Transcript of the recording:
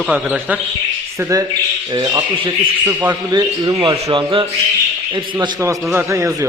Arkadaşlar. Sitede 60-70 küsur farklı bir ürün var şu anda. Hepsinin açıklamasında zaten yazıyor.